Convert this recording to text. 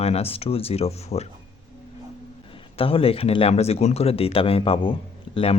-204। তাহলে এখানে ল্যামডা যে গুণ করে দিই, তবে আমি পাবো ল্যামডা।